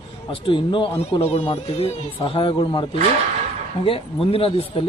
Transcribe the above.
ಅಷ್ಟು ಇನ್ನೂ ಅನುಕೂಲಗಳು ಮಾಡ್ತೀವಿ, ಸಹಾಯಗಳು ಮಾಡ್ತೀವಿ. ಹಾಗೆ ಮುಂದಿನ ದಿವಸದಲ್ಲಿ.